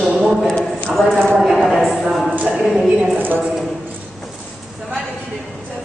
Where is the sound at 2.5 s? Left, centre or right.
Centre.